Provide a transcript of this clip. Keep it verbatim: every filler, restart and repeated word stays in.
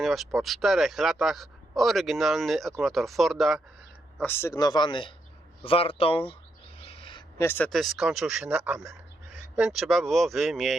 Ponieważ po czterech latach oryginalny akumulator Forda asygnowany Vartą niestety skończył się na amen, więc trzeba było wymienić.